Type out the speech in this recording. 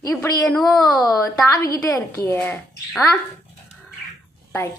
இப்படி என்னவோ தாவிக்கிட்டே இருக்கியே. ஆ.